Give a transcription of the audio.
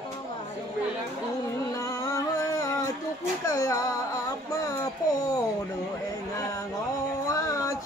Chúc cây áp ma po đợi nhà ngó.